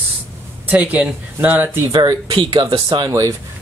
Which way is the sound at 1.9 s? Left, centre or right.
Right.